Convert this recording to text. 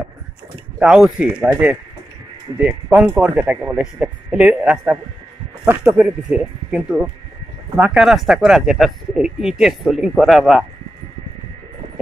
কাউসি বা যে যে কঙ্কর যেটাকে বলে সেটা ফেলে রাস্তা শক্ত করে দিছে, কিন্তু পাকা রাস্তা করা, যেটা ইটের সোলিং করা বা।